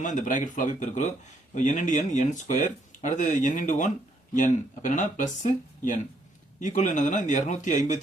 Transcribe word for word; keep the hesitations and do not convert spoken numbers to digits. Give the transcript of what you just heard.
இந்த பிராக்கெட் ஃபுல்லாகவே பெருக்கிறோம். N into n n square. அடுத்து என் into one என். அப்போ என்னன்னா plus n equal என்னதுன்னா இந்த இரநூத்தி ஐம்பத்தி.